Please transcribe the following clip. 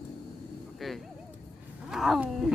Oke.